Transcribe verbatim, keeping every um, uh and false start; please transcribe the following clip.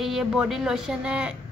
ये body lotion है।